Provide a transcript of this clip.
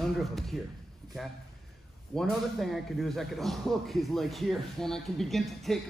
Underhook here, okay? One other thing I could do is I could hook his leg here, and I can begin to take